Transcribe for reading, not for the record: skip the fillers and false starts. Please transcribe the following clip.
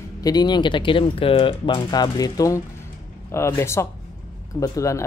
Jadi ini yang kita kirim ke Bangka Belitung besok. Kebetulan.